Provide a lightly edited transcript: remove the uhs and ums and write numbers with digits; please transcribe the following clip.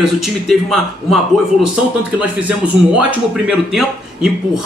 O time teve uma boa evolução, tanto que nós fizemos um ótimo primeiro tempo, empurrando.